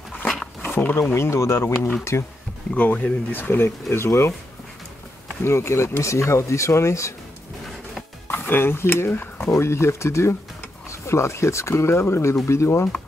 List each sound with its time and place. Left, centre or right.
0.6 s a sound: left
1.1 s speech: left
2.7 s speech: left
5.4 s speech: left
8.3 s speech: left
9.4 s speech: left